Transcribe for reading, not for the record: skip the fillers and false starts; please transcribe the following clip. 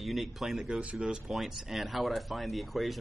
Unique plane that goes through those points, and how would I find the equation?